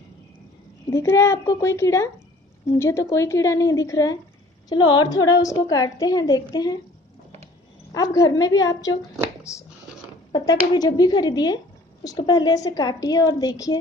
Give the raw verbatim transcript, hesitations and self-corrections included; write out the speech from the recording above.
दिख रहा है आपको कोई कीड़ा? मुझे तो कोई कीड़ा नहीं दिख रहा है। चलो और थोड़ा उसको काटते हैं, देखते हैं। आप घर में भी आप जो पत्ता गोभी जब भी खरीदिए उसको पहले ऐसे काटिए और देखिए।